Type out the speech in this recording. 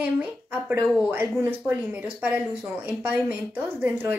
aprobó algunos polímeros para el uso en pavimentos dentro de